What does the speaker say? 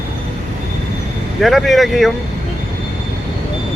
ജലപീരങ്കിയും.